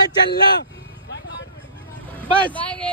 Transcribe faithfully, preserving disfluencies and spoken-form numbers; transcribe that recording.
चलना बस।